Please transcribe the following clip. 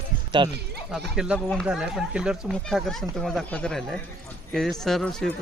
आता किल्ला बघून झालाय, पण किल्ल्यावरचं मुख्य आकर्षण तुम्हाला दाखवायचं राहिलंय की सर्व.